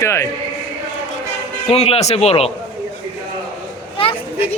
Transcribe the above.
তাই? কোন ক্লাসে পড়ো? ক্লাস 3।